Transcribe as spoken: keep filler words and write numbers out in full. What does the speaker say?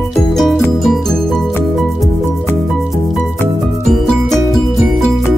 (no speech)